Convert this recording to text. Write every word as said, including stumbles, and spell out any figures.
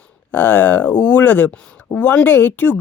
உள்ளது. One day two.